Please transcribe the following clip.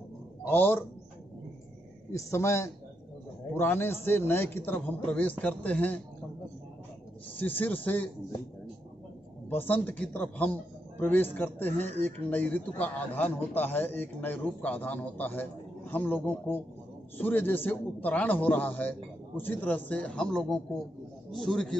और इस समय पुराने से नए की तरफ हम प्रवेश करते हैं, शिशिर से बसंत की तरफ हम प्रवेश करते हैं। एक नई ऋतु का आधान होता है, एक नए रूप का आधान होता है। हम लोगों को सूर्य जैसे उत्तरायण हो रहा है, उसी तरह से हम लोगों को सूर्य की।